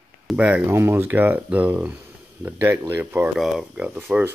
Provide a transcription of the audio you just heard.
Back, almost got the deck lid part off. Got the first